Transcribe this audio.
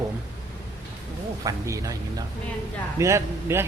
ผม โอ้ ฝันดีเนาะอย่างนี้เนาะ แม่นจ้ะ เนื้อ